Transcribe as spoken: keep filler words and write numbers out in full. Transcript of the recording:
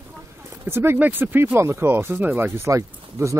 It's a big mix of people on the course, isn't it? Like, it's like there's no